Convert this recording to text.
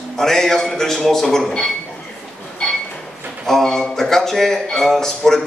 А не е ясно и дали ще мога да се върне. Така че, според